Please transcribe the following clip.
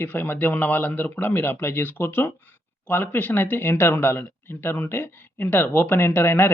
35 మధ్య ఉన్న వాళ్ళందరూ కూడా మీరు అప్లై చేసుకోవచ్చు. క్వాలిఫికేషన్ అయితే ఇంటర్ ఉండాలండి. ఇంటర్ ఉంటే inter, open inter అయినా.